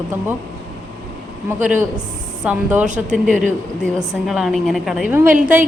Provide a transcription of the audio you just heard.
എത്തുമ്പോൾ നമുക്കൊരു സന്തോഷത്തിന്റെ ഒരു ദിവസങ്ങളാണ് ഇങ്ങനെ ഇവൻ വലുതായി.